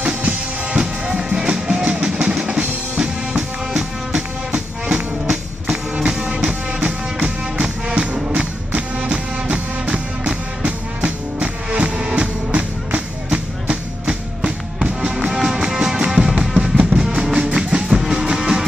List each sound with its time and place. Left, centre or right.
0.0 s music: right
1.1 s music: right